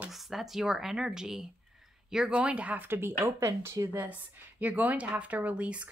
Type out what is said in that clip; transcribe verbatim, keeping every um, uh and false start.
That's your energy. You're going to have to be open to this. You're going to have to release